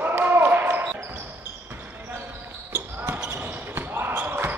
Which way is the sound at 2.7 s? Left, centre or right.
Right.